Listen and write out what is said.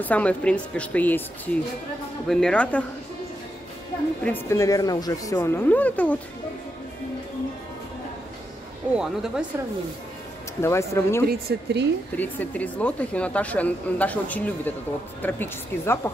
Самое, в принципе, что есть и в Эмиратах. Ну, в принципе, наверное, уже все. Ну, это вот. О, ну давай сравним. Давай сравним. 33. 33 злотых. И Наташа очень любит этот вот тропический запах.